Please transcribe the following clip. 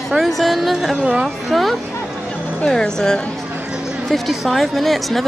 Frozen Ever After? Where is it? 55 minutes, never.